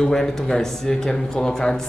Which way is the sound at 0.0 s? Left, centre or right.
Centre.